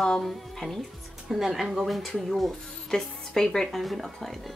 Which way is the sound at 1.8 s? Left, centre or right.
Centre.